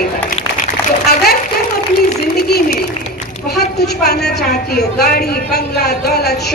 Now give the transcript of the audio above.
तो अगर तुम अपनी जिंदगी में बहुत कुछ पाना चाहती हो, गाड़ी, बंगला, दौलत।